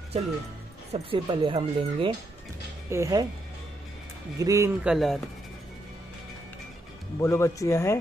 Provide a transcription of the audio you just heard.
चलिए सबसे पहले हम लेंगे, ये है ग्रीन कलर। बोलो बच्चों, यह है।